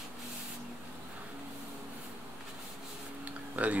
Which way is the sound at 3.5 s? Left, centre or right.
Right.